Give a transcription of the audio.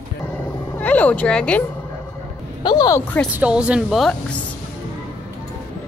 Hello, dragon. Hello, crystals and books.